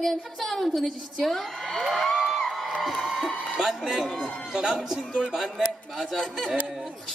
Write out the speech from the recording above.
함성 한번 보내주시죠. 맞네. 남친돌 맞네. 맞아. 네.